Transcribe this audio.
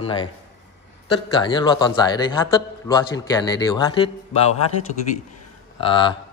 Này, tất cả những loa toàn giải ở đây hát tất, loa trên kèn này đều hát hết, bao hát hết cho quý vị.